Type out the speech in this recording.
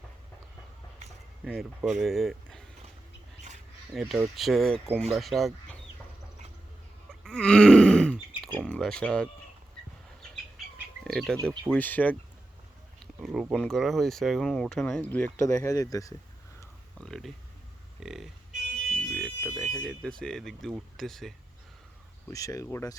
এরপরে এটা হচ্ছে কুমড়া শাক। কুমড়া শাক, এটাতে পুঁই শাক রোপণ করা হয়েছে, এখনো ওঠে নাই, দুই একটা দেখা যাইতেছে অলরেডি, দুই একটা দেখা যাইতেছে, এদিক দিয়ে উঠতেছে পুঁই শাক গোটা।